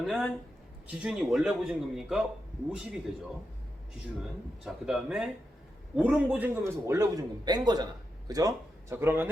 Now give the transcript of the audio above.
기준이 원래 보증금이니까 50이 되죠. 기준은. 자, 그 다음에 오른 보증금에서 원래 보증금 뺀 거잖아. 그죠? 자, 그러면은.